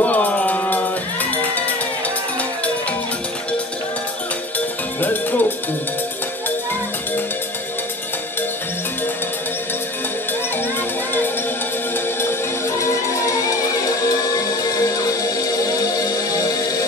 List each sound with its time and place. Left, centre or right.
0.0 s music: centre
4.6 s music: left
15.0 s music: left